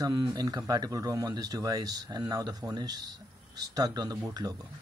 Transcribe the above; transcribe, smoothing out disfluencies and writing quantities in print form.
Some incompatible ROM on this device, and now the phone is stuck on the boot logo.